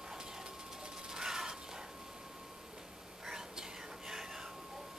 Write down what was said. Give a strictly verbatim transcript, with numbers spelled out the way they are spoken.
Pearl Jam. Pearl Jam. Yeah, I know.